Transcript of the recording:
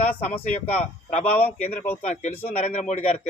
సమస్య యొక్క ప్రభావం కేంద్ర ప్రభుత్వానికి తెలుసు, నరేంద్ర మోడీ గారు.